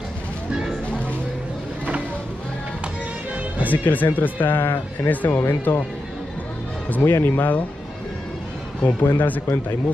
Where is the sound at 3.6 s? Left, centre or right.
Left.